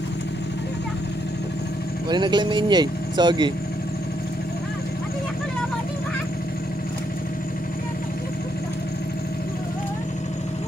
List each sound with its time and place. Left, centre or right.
2.0 s speech: centre